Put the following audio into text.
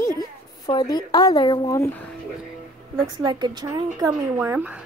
For the other one, looks like a giant gummy worm.